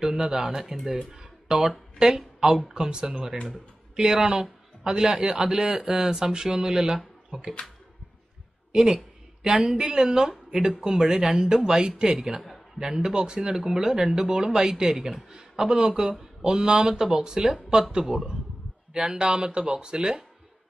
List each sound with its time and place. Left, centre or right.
0.2 s speech: centre
1.1 s a sound: centre
2.0 s a woman's voice: centre
8.7 s a woman's voice: centre